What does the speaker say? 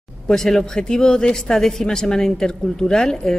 Pues el objetivo de esta 10ª Semana Intercultural